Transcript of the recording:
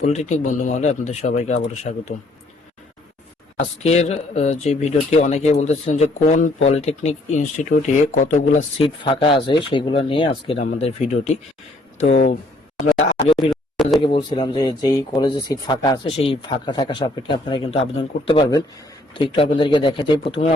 Polytechnic বন্ধু মহলে আপনাদের সবাইকে আবারও স্বাগত। আজকের যে ভিডিওটি, অনেকে বলতেছেন যে কোন পলিটেকনিক ইনস্টিটিউটে কতগুলো সিট ফাঁকা আছে, সেগুলো নিয়ে আজকের আমাদের ভিডিওটি। তো আমরা আগের ভিডিও থেকে বলছিলাম যে যেই কলেজে সিট ফাঁকা আছে, সেই ফাঁকা থাকা সাপেক্ষে আপনারা কিন্তু আবেদন করতে পারবেন। তো একটু আপনাদেরকে দেখাতে প্রথমে।